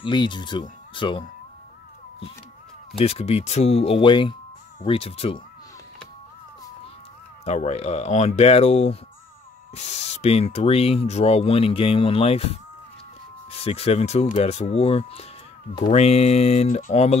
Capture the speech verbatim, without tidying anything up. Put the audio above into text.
Leads you to. So this could be two away, reach of two. All right, uh, on battle, spin three, draw one, and gain one life. Six, seven, two, Goddess of War. Grand Armament.